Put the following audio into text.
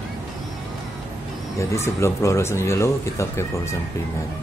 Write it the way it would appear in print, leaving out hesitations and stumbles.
Jadi sebelum fluorescent yellow kita pakai fluorescent primer.